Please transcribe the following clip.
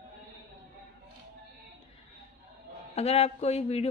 अगर आपको ये वीडियो।